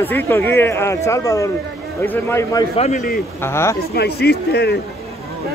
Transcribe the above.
Francisco aquí a El Salvador. This is my family. Ajá. It's my sister.